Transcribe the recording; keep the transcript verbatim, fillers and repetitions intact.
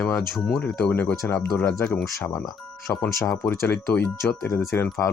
ঝুমুর, এতে অভিনয় করেছেন আব্দুর রাজ্জাক এবং শাবানা। স্বপন সাহা পরিচালিত ইজ্জত, এটাতে ছিলেন ফারুক।